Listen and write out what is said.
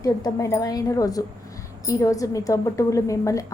శక్తివంతమైన రోజు. ఈరోజు మీ తోబుట్టువులు మిమ్మల్ని.